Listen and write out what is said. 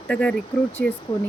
కొత్తగా రిక్రూట్ చేసుకొని.